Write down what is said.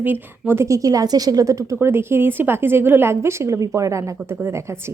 মধ্যে কী কী লাগছে সেগুলো তো টুকটুক করে দেখিয়ে দিয়েছি, বাকি যেগুলো লাগবে সেগুলো আমি পরে রান্না করতে করতে দেখাচ্ছি।